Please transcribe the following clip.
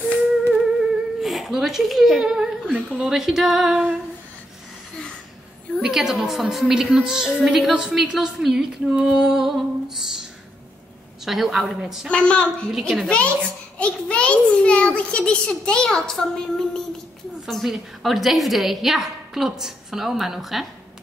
Kloddertje hier en een kloddertje daar. Wie kent dat nog van Familie Knots, Familie Knots, Familie Knots, Familie Knots? Dat is wel heel ouderwets, hè? Maar mam, Jullie kennen dat niet ik weet wel dat je die cd had van Familie Knots. Oh, de DVD. Ja, klopt. Van oma nog, hè?